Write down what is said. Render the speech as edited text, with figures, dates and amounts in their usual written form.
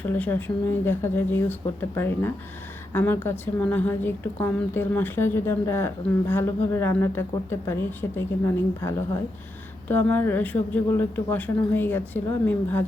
আসলে সবসময় দেখা যায় যে ইউজ করতে পারি না। আমার কাছে মনে হয় যে একটু কম তেল মশলায় যদি আমরা ভালোভাবে রান্নাটা করতে পারি সেটাই কিন্তু অনেক ভালো হয়। তো আমার সবজিগুলো একটু কষানো হয়ে গেছিলো, আমি ভাজা।